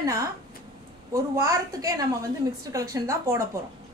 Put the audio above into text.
ஒரு வாரத்துக்கே நம்ம வந்து மிக்ஸ்டு கலெக்ஷன் தான் போட போகிறோம்.